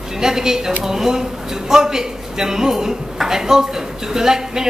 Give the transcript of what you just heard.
To navigate the whole moon, to orbit the moon, and also to collect minerals.